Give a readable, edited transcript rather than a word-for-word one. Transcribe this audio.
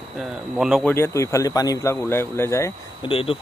বন্ধ কৰি দিয়ে, তো ইফালে পানীবিলাক ওলাই ওলাই যায়। কিন্তু এইটো।